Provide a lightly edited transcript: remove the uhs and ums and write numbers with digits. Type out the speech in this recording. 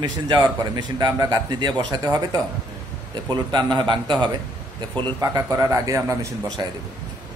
Machine যাওয়ার পরে মেশিনটা আমরা গাঁথনি দিয়ে বসাতে হবে, তো ফ্লোরটা না হয় ভাঙতে হবে, তো ফ্লোর পাকা করার আগে আমরা মেশিন বসায় দেব।